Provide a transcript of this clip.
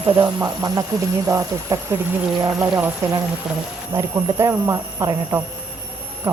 ഇപ്പോൾ ഇത് മണ്ണൊക്കെ ഇടിഞ്ഞ് ഇതാ തിട്ടൊക്കെ ഇടിഞ്ഞ് വീഴാനുള്ള ഒരു അവസ്ഥയിലാണ് നിൽക്കുന്നത്. നരിക്കുണ്ടത്തെ പറയണം കേട്ടോ.